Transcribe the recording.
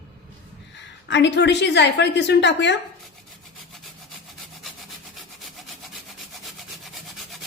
आणि थोडीशी जायफळ किसून टाकूया.